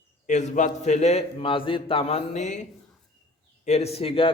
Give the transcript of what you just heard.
ইসবাত ফেলে মাজি তামান্নি এর সিগা।